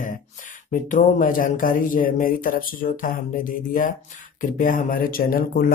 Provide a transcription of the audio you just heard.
है। मित्रों, मैं जानकारी मेरी तरफ से जो था हमने दे दिया। कृपया हमारे चैनल को।